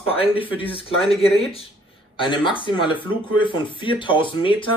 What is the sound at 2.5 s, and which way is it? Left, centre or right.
Speech, left.